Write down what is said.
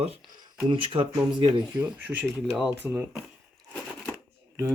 Bunu çıkartmamız gerekiyor. Şu şekilde altını.